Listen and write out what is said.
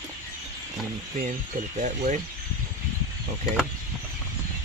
And then the fin, cut it that way. Okay.